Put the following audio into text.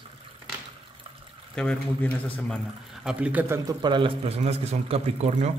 Te va a ir muy bien esa semana. Aplica tanto para las personas que son Capricornio.